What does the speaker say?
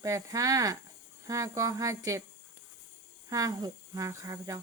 85 5ก็57 56นะคะพี่น้อง